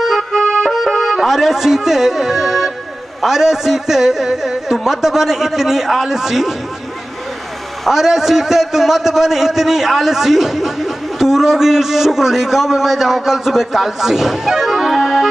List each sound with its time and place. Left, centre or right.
0.0 s accordion: centre
0.4 s music: centre
0.7 s a man's voice: centre
7.8 s a man's voice: centre